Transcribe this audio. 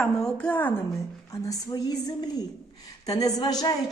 Океанами, а на своїй землі. Та незважаючи